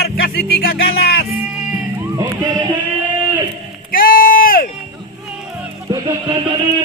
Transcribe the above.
Kasih tiga galas. Okey, ready? Go! Tegakkan badan.